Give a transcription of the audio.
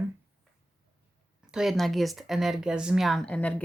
To jednak jest energia zmian, energia.